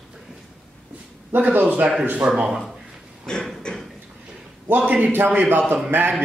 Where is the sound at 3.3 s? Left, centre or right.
Centre.